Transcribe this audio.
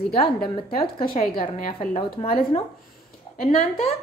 እዚህ ጋር እንደምታዩት ከሻይ ጋር ነው ያፈላሁት ማለት ነው። እናንተ።